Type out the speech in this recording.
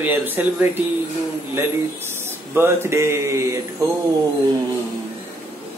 We are celebrating Lalit's birthday at home.